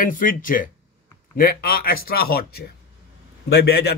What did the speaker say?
Sweet છે ને આ એક્સ્ટ્રા હોટ છે ભાઈ. બે જાત.